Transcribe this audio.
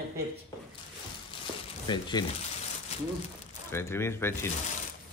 Pepsi. Pe cine? Pe trimis pe cine?